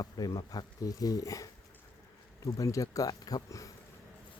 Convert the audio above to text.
เลยมาพักที่ ดูบรรยากาศครับ